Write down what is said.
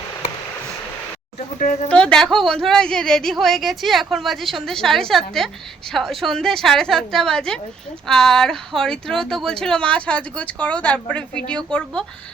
তো দেখো বন্ধুরা, এই যে রেডি হয়ে গেছি। এখন বাজে সন্ধ্যে 7:30, সন্ধ্যে 7:30 বাজে। আর হরিত্র তো বলছিল মা সাজগোজ করো, তারপরে ভিডিও করব।